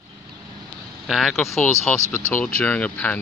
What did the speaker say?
Niagara Falls Hospital during a pandemic.